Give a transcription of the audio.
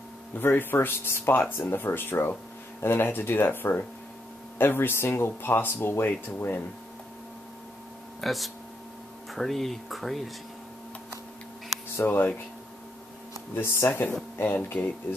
The very first spots in the first row. And then I had to do that for every single possible way to win. That's pretty crazy. So, like, this second AND gate is